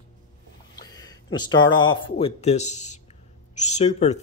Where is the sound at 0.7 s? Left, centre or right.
Centre.